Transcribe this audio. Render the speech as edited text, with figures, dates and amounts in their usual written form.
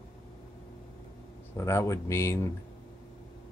So that would mean